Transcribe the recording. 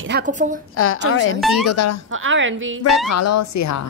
其他曲風啊？ R&B 都得啦。哦， R&B。 rap 下咯，試下。